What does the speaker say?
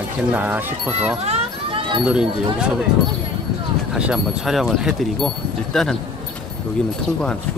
않겠나 싶어서 오늘은 이제 여기서부터 다시 한번 촬영을 해드리고, 일단은 여기는 통과한.